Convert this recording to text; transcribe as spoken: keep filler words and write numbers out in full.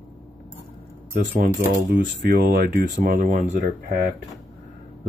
This one's all loose fuel. I do some other ones that are packed.